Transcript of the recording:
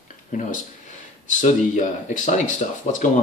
Who knows? So the exciting stuff, what's going